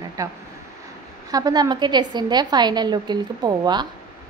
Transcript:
കേട്ടോ. അപ്പോൾ നമുക്ക് ഡ്രസ്സിന്റെ ഫൈനൽ ലുക്കിലേക്ക് പോവാം.